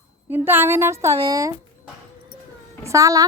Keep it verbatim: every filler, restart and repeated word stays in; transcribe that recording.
ఇంత ఆమె నడుస్తావే చాలా.